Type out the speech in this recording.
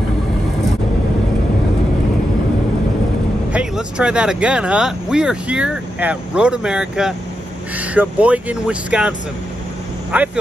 Hey, let's try that again, huh? We are here at Road America, Sheboygan, Wisconsin. I feel